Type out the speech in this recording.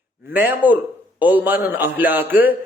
Memur olmanın ahlakı.